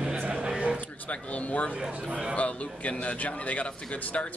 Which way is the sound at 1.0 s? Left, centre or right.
Left.